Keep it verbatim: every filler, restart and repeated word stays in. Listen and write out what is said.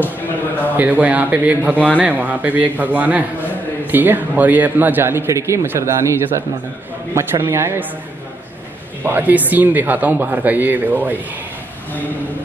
ये देखो यहाँ पे भी एक भगवान है, वहाँ पे भी एक भगवान है, ठीक है। और ये अपना जाली खिड़की, मच्छरदानी जैसा अपना, मच्छर नहीं आएगा इससे। बाकी सीन दिखाता हूँ बाहर का, ये देखो भाई।